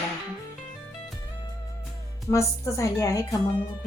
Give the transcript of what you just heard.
मस्त झाली आहे खमंग.